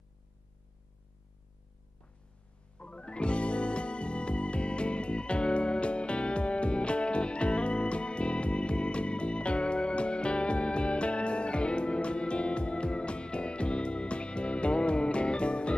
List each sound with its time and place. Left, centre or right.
2.8 s music: left